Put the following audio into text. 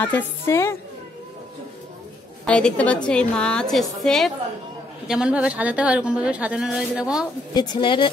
মাছ এসছে, আর এই দেখতে পাচ্ছ এই মাছ এসছে, যেমন ভাবে সাজাতে হয় ওরকম ভাবে সাজানো রয়েছে। দেখো যে ছেলের।